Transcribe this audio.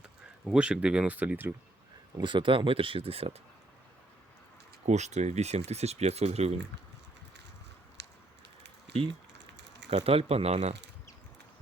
Горщик 90 літрів. Висота 1,60 м. Коштує 8500 гривень. І катальпа нана.